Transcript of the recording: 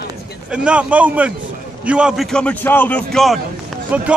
In that moment, you have become a child of God. But God